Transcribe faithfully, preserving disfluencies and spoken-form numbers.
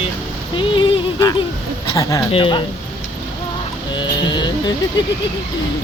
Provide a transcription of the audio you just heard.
Tama.